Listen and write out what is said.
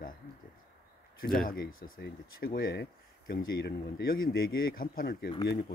이제 주자학에 있어서 이제 최고의 경지에 이르는 건데 여기 네 개의 간판을 이렇게 우연히.